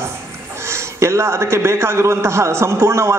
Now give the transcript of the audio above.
ಎಲ್ಲ ಅದಕ್ಕೆ ಬೇಕಾಗಿರುವಂತಹ ಸಂಪೂರ್ಣವಾದ.